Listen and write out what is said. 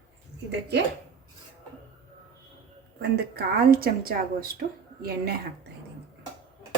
ಇದಕ್ಕೆ ಒಂದು ಕಾಲು ಚಮಚ ಆಗುವಷ್ಟು ಎಣ್ಣೆ ಹಾಕ್ತಾಯಿದ್ದೀನಿ.